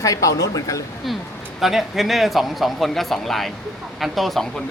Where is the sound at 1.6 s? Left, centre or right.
Centre.